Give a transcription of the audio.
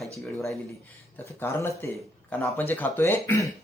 खायची वेळ राहिलेली. त्याचं कारणच ते, कारण आपण जे खातोय.